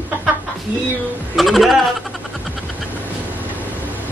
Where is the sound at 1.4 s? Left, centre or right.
Centre.